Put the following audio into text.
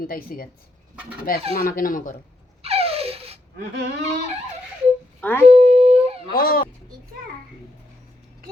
এসে যাচ্ছে। ব্যাস, মামাকে নমো করো। হ্যাঁ? ও। এটা।